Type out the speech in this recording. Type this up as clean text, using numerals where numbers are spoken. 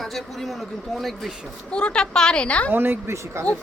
কাজের পরিমাণও কিন্তু অনেক বেশি, পুরোটা পারে না, অনেক বেশি কাজের।